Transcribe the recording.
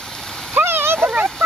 Hey,